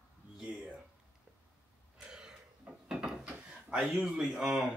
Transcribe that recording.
Yeah. I usually